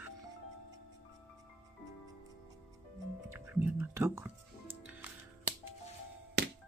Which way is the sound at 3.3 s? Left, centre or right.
Centre.